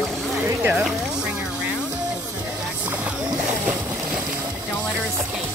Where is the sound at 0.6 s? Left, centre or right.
Right.